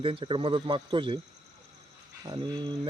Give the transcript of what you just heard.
त्यांच्याकडे मदत मागतोच आहे आणि.